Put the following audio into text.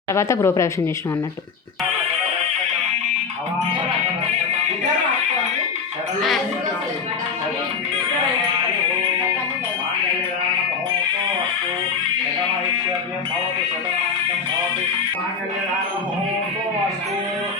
తర్వాత గృహప్రవేశం చేసినాం అన్నట్టు. మాంగళ్యధారణ ముహూర్తో అస్తు. శతమైశ్వర్యం భవతు, శతమానంతం భవతు. మాంగళ్యధారణ ముహూర్తో అస్తు.